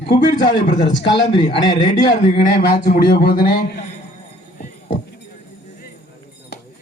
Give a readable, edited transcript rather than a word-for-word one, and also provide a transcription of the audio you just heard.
குபீர் சாலை பிரதர்ஸ் கலந்திரி. அண்ணே ரெடியா இருந்துக்கணே, மேட்ச் முடிய போகுதுனே.